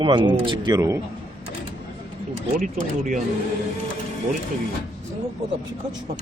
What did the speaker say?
조그만 집게로. 또 머리 쪽 놀이하는 거. 머리 쪽이. 생각보다 피카츄가.